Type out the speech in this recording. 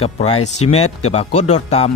Ka prize shimet kaba kordor tam.